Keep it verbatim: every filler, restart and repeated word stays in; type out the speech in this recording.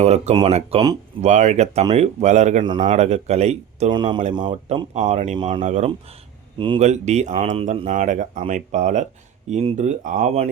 அனைவருக்கும் வணக்கம். வாழ்க தமிழ், வளர்க நாடகக்கலை. திருவண்ணாமலை மாவட்டம் ஆரணி மாநகரம், உங்கள் டி ஆனந்தன் நாடக அமைப்பாளர். இன்று ஆவணி.